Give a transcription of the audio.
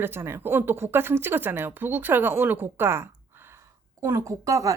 올렸잖아요. 오늘 또 고가 상 찍었잖아요. 부국철강 오늘 고가가.